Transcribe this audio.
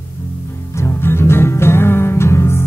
Don't let them.